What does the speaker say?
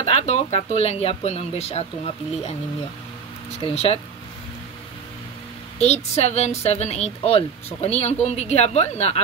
Ato, kato lang gyapon ang best ato nga pilian ninyo. Screenshot. 8778 all. So kani ang kombi gihapon na.